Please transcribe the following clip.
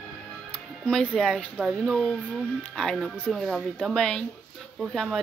Comecei a estudar de novo, aí não consigo gravar vídeo também, porque a maioria